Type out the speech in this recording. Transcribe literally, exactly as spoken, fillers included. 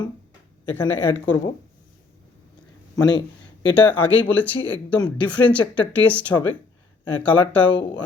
এখানে অ্যাড করব। মানে এটা আগেই বলেছি, একদম ডিফারেন্স একটা টেস্ট হবে, কালারটাও।